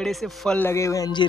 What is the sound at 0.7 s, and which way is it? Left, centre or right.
Speech, left.